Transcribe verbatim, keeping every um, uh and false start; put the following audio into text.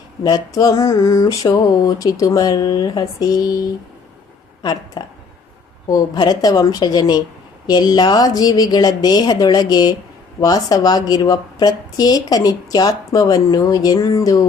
ನ ತ್ವಂ ಶೋಚಿತುಮರ್ಹಸಿ. ಅರ್ಥ: ಓ ಭರತವಂಶಜನೇ, ಎಲ್ಲ ಜೀವಿಗಳ ದೇಹದೊಳಗೆ ವಾಸವಾಗಿರುವ ಪ್ರತ್ಯೇಕ ನಿತ್ಯಾತ್ಮವನ್ನು ಎಂದೂ.